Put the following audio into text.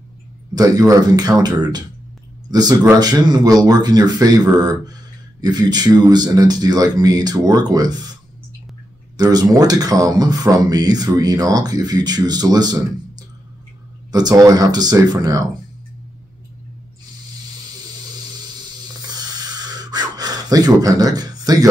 that you have encountered. This aggression will work in your favor if you choose an entity like me to work with. There is more to come from me through Enoch if you choose to listen. That's all I have to say for now. Thank you, Appendix. Thank you.